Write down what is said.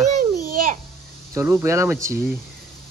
玉米。走路不要那么急。